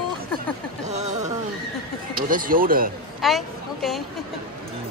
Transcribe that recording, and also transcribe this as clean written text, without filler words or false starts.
No, that's Yoda. Ay, okay.